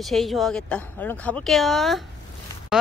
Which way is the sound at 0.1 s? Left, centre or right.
Centre.